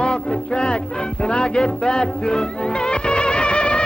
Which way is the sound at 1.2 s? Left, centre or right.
Left.